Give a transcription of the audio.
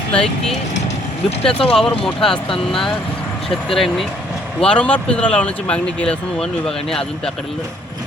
नाही की बिबट्याचा वावर मोठा असताना शेतकऱ्यांनी वारंवार पिंजरा लावण्याची मागणी केली असून वन विभागाने अजून त्याकडे.